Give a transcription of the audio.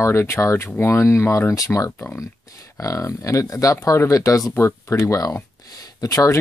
To charge one modern smartphone. And that part of it does work pretty well. The charging